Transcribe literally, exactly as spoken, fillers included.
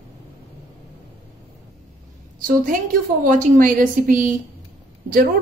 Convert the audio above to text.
So thank you for watching my recipe. जरूर।